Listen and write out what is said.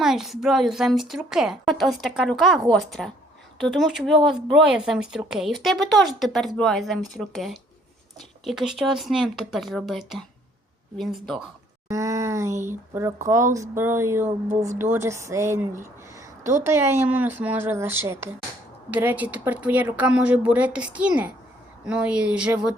Маєш зброю замість руки. От ось така рука гостра. То тому що в його зброя замість руки. І в тебе теж тепер зброя замість руки. Тільки що з ним тепер робити? Він здох. Ай, прокол зброю був дуже сильний. Тут я йому не зможу зашити. До речі, тепер твоя рука може бурити стіни. Ну і живот.